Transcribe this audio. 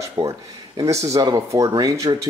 Dashboard. And this is out of a Ford Ranger.